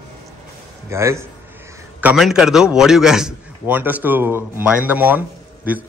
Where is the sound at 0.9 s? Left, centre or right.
Centre.